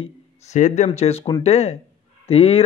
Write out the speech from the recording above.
సేద్యం చేసుకుంటే తీర.